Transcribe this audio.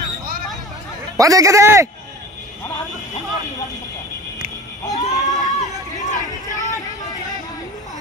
Paje kede.